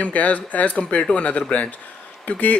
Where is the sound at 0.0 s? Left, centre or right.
Left.